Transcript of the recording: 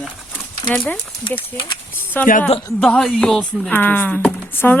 Neden? Geçiyor. Sonra Ya daha iyi olsun diye kestik. Sonra.